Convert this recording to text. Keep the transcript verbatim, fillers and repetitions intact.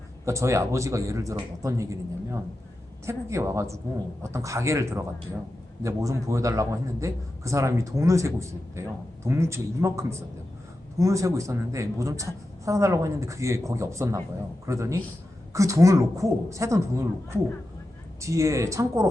그러니까 저희 아버지가 예를 들어서 어떤 얘기를 했냐면 태국에 와가지고 어떤 가게를 들어갔대요. 근데 뭐 좀 보여달라고 했는데 그 사람이 돈을 세고 있었대요. 돈 뭉치가 이만큼 있었대요. 돈을 세고 있었는데 뭐 좀 사달라고 했는데 그게 거기 없었나 봐요. 그러더니 그 돈을 놓고, 세던 돈을 놓고 뒤에 창고로.